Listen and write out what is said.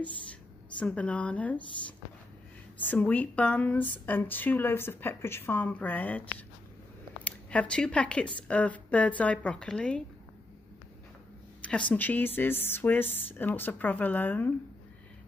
Some bananas, some wheat buns and 2 loaves of Pepperidge Farm bread. Have 2 packets of bird's eye broccoli. Have some cheeses, Swiss and also provolone.